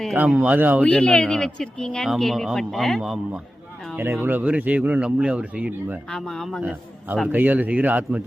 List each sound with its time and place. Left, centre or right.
0.3 s a man's voice: right
0.9 s speech: centre
4.0 s a man's voice: right
6.1 s speech: centre
6.6 s a man's voice: right